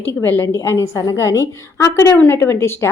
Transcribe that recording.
బయటికి వెళ్ళండి అనేసి అనగానే అక్కడే ఉన్నటువంటి స్టాఫ్.